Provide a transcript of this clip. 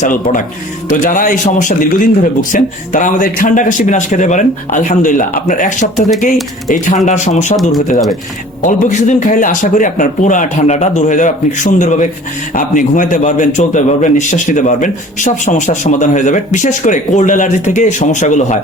Product. তো যারা এই সমস্যা দীর্ঘদিন ধরে ভুগছেন তারা আমাদের ঠান্ডা কাশি বিনাশ খেতে পারেন। আলহামদুলিল্লাহ আপনার এক সপ্তাহ থেকেই এই ঠান্ডার সমস্যা দূর হতে যাবে। অল্প কিছুদিন খাইলে আশা করি আপনার পুরা ঠান্ডাটা দূর হয়ে যাবে। আপনি সুন্দরভাবে আপনি ঘুমাইতে পারবেন, চলতে পারবেন, নিঃশ্বাস নিতে পারবেন, সব সমস্যার সমাধান হয়ে যাবে। বিশেষ করে কোল্ড অ্যালার্জি থেকে এই সমস্যাগুলো হয়।